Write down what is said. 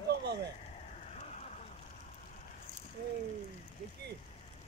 Domave. Ej, Deki.